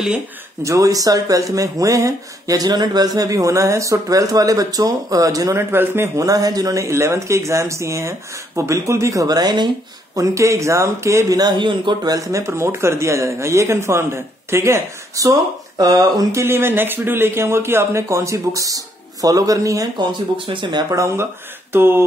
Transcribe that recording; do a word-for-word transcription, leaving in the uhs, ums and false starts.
लिए जो इस साल ट्वेल्थ में हुए हैं या जिन्होंने ट्वेल्थ में अभी होना है। सो ट्वेल्थ वाले बच्चों जिन्होंने ट्वेल्थ में होना है, जिन्होंने इलेवेंथ के एग्जाम्स दिए हैं, वो बिल्कुल भी घबराए नहीं, उनके एग्जाम के बिना ही उनको ट्वेल्थ में प्रमोट कर दिया जाएगा, ये कंफर्म्ड है, ठीक है। सो उनके लिए मैं नेक्स्ट वीडियो लेके आऊंगा कि आपने कौन सी बुक्स फॉलो करनी है, कौन सी बुक्स में से मैं पढ़ाऊंगा। तो।